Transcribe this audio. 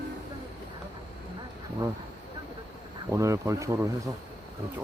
오늘 벌초를 해서.